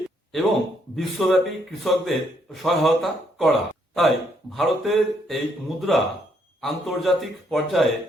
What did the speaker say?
এবং বিশ্বব্যাপী কৃষকদের সহায়তা করা। তাই ভারতের এই মুদ্রা আন্তর্জাতিক পর্যায়ে।